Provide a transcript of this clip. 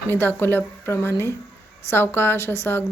मी दाखवल्याप्रमाणे सावकाश असा.